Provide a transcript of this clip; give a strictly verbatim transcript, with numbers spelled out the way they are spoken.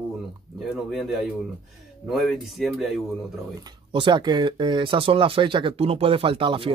Uno, nueve de noviembre hay uno, nueve de diciembre hay uno otra vez. O sea que eh, esas son las fechas que tú no puedes faltar a la fiesta.